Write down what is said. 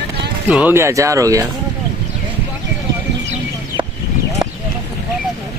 हो गया, 4 हो गया।